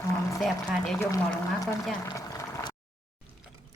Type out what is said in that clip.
หอมแซ่บค่ะ เดี๋ยวยกหม้อลงมาก่อนจ้า